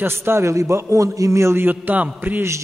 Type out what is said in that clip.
Оставил, ибо Он имел ее там прежде.